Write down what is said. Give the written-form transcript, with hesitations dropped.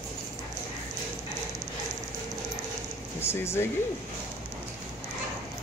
You see Ziggy?